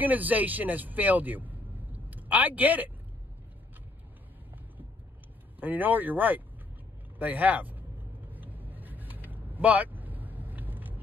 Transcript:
Organization has failed you. I get it. And you know what? You're right. They have. But